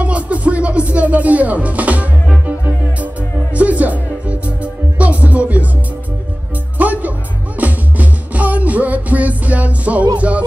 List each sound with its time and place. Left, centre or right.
0.0 s music: right
6.8 s music: right